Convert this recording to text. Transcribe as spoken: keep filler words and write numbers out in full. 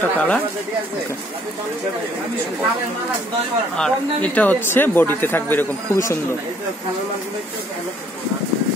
Colour. আর এটা হচ্ছে বডিতে থাকবে এরকম, খুবই সুন্দর।